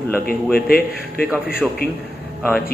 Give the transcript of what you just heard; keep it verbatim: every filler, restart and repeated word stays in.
लगे हुए थे। तो ये काफ़ी शॉकिंग।